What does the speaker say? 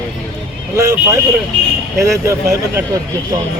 అలాగే ఫైబర్ ఏదైతే fibre network చెప్తా ఉన్నారు.